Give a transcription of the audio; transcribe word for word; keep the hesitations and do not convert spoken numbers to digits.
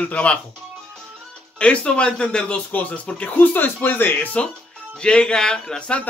El trabajo. Esto va a entender dos cosas, porque justo después de eso llega la Santa.